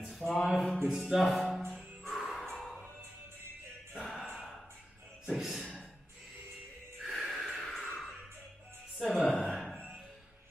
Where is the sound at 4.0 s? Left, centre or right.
Centre.